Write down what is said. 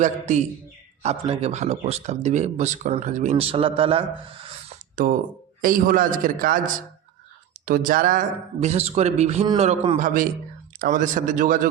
ব্যক্তি আপনাকে ভালো প্রস্তাব দিবে, বশীকরণ হয়ে যাবে ইনশাআল্লাহ তাআলা। তো এই হলো আজকের কাজ। তো যারা বিশেষ করে বিভিন্ন রকমভাবে আমাদের সাথে যোগাযোগ।